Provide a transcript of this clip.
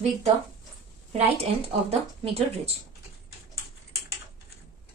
With the right end of the meter bridge.